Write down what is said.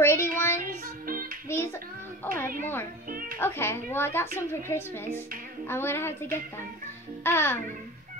Pretty ones. These, oh, I have more. Okay, well, I got some for Christmas. I'm gonna have to get them.